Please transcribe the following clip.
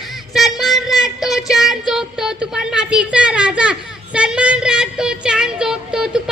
सन्मान राखतो, छान झोपतो, तुफान मातीचा राजा. सन्मान राखतो, छान झोपतो. तुफान.